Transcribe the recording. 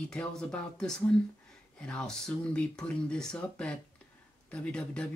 Details about this one, and I'll soon be putting this up at www.